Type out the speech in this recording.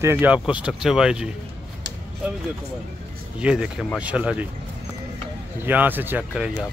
जी आपको structure wise जी। अभी देखो भाई। ये देखें माशाल्लाह जी, यहाँ से चेक करें जी आप।